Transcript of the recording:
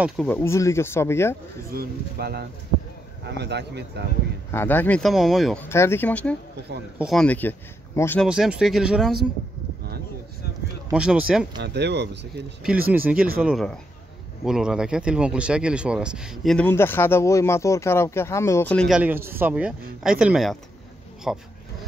Kuba uzunligi hisobiga. Uzun, baland. Hamma dokumentlar bo'lgan. Ha, dokumentda muammo yo'q. Qayerdagi mashina? Qo'qon. Qo'qonniki. Mashina bo'lsa ham ustiga kelishaveramizmi? Ha, Mashina bo'lsa ham Ha, Daewoo bo'lsa kelishadi. Плюс-минус ini kelishib olaveradi. Bo'laveradi aka, telefon qilishga kelishaverasiz. Endi bunda ходовой, motor, коробка hamma yo'q qilinganligi hisobiga aytilmayapti. Xo'p.